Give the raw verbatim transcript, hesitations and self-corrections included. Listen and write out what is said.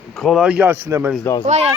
Kolay gelsin demeniz lazım. Kolay gelsin.